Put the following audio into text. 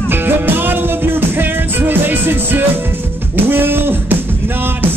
The model of your parents' relationship will not.